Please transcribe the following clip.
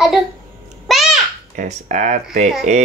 Aduh. P. SATE.